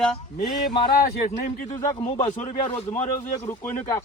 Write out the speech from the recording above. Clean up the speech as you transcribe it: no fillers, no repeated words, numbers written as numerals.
મેં મારા શેઠને એમ કીધું છે કે હું 200 રૂપિયા રોજમાં રહ્યો છું, એક કોઈને.